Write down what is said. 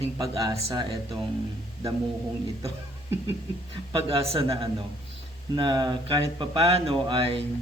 Pag-asa itong damuhong ito. Pag-asa na ano, na kahit papano ay.